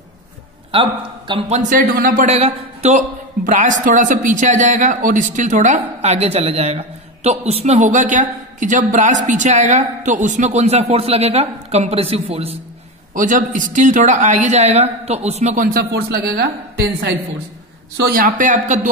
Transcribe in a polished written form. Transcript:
अब कंपनसेट होना पड़ेगा तो ब्रास थोड़ा सा पीछे आ जाएगा और स्टील थोड़ा आगे चला जाएगा। तो उसमें होगा क्या कि जब ब्रास पीछे आएगा तो उसमें कौन सा फोर्स लगेगा, कंप्रेसिव फोर्स, और जब स्टील थोड़ा आगे जाएगा तो उसमें कौन सा फोर्स लगेगा, tensile force. सो यहाँ पे आपका दो